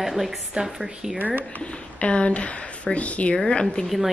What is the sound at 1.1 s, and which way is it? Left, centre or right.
Speech, right.